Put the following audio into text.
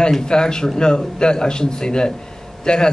Manufacturer, no, that, I shouldn't say that. That has.